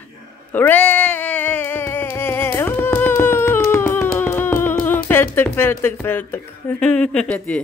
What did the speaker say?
Hooray! Fel tuk, fel tuk, fel tuk.